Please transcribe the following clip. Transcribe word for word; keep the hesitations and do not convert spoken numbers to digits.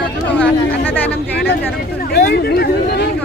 అన్నదానం చేయడం జరుగుతుంది. దీనికి.